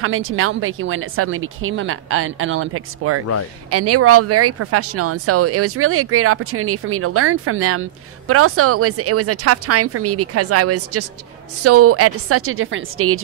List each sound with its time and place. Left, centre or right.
0.0 s speech: right